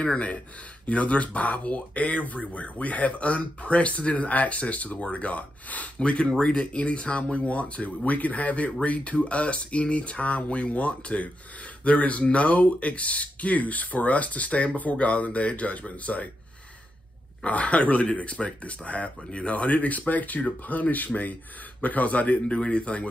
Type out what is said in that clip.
Internet. You know, there's Bible everywhere. We have unprecedented access to the Word of God. We can read it anytime we want to. We can have it read to us anytime we want to. There is no excuse for us to stand before God on the day of judgment and say, I really didn't expect this to happen. You know, I didn't expect you to punish me because I didn't do anything with